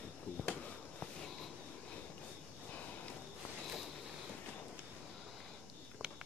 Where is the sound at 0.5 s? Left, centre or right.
Left.